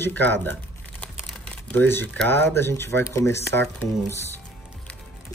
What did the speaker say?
De cada. Dois de cada. A gente vai começar com os